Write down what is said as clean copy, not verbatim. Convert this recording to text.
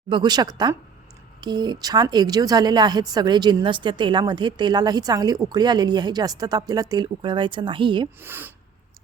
बघू शकता की छान एकजीव झालेले आहेत सगळे जिन्नस त्या तेलामध्ये. तेलालाही चांगली उकळी आलेली आहे. जास्त तर आपल्याला तेल उकळवायचं नाही आहे.